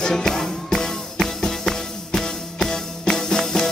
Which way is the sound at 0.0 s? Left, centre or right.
Centre.